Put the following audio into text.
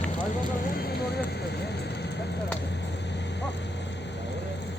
Hayvanlar her gün oraya çıkıyor. Hep beraber. Bak.